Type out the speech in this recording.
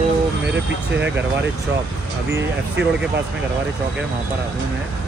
तो मेरे पीछे है गरवारे चौक, अभी FC road के पास में गरवारे चौक है, वहाँ पर हूँ मैं।